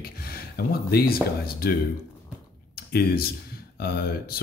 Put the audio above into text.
And what these guys do is sort